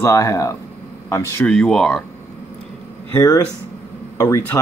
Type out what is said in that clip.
I have. I'm sure you are. Harris, a retired